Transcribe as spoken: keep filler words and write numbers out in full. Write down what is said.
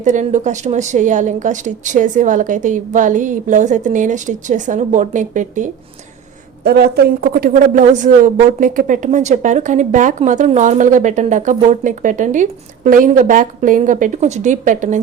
అయితే రెండు కస్టమర్స్ చేయాలి, ఇంకా స్టిచ్ చేసి వాళ్ళకైతే ఇవ్వాలి. ఈ బ్లౌజ్ అయితే నేనే స్టిచ్ చేశాను బోట్ నెక్ పెట్టి. తర్వాత ఇంకొకటి కూడా blouse boat neck పెట్టమని చెప్పారు, కానీ బ్యాక్ మాత్రం నార్మల్గా పెట్టండి అక్క, బోట్ నెక్ పెట్టండి, ప్లెయిన్గా బ్యాక్ ప్లెయిన్గా పెట్టి కొంచెం డీప్ పెట్టండి.